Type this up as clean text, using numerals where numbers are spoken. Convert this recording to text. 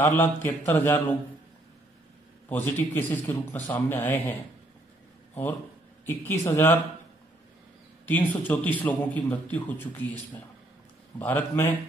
4,73,000 लोग positive cases के रूप में सामने आए हैं और 21,334 लोगों की मृत्यु हो चुकी है। इसमें भारत में।